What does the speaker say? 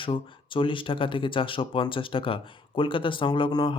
440 টাকা থেকে 450 টাকা। কলকাতা সংলগ্ন।